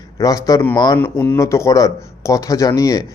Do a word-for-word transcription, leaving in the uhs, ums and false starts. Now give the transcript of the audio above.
রাস্তার মান উন্নত করার কথা জানিয়ে।